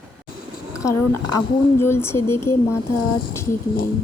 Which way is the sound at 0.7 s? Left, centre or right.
Centre.